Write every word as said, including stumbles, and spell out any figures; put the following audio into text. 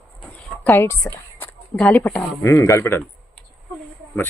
Kites, గాలిపటాలు. ఉమ్, గాలిపటాలు. మరి.